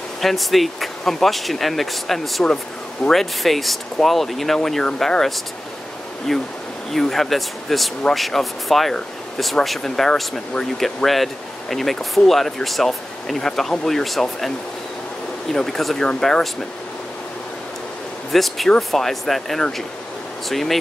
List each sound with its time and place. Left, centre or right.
0.2 s speech: centre
15.5 s speech: centre
18.3 s speech: centre